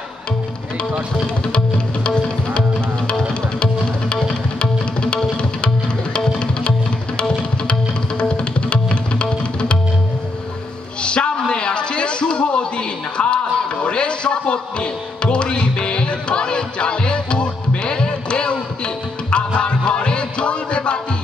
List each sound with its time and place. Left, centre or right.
2.0 s music: left
11.0 s a sound: left
13.8 s music: left